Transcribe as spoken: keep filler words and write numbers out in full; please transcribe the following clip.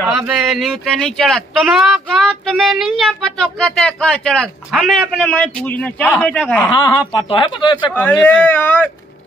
अबे न्यूते नहीं चढ़ा तुम्हारा गांव तुम्हें नहीं है पतो कहते का चढ़ा, हमें अपने मैं पूछने चल बेटा घर। हाँ हाँ पता है पता है। अरे यार।